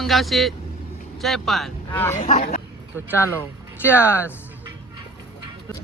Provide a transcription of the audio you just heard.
મંગાવશે જયપાલ. તો ચાલો, ચેર્સ.